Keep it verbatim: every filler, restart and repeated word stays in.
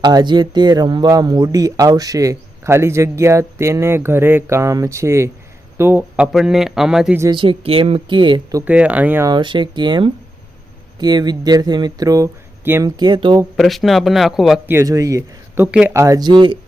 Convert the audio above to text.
આજે તે રમવા મોડી આવશે, ખાલી જગ્યા તેને ઘરે કામ છે. તો આપણને આમાંથી જે છે કેમ કે, તો કે અહીંયા આવશે કેમ કે. વિદ્યાર્થી મિત્રો, કેમ કે. તો પ્રશ્ન આપણને આખું વાક્ય જોઈએ તો કે આજે.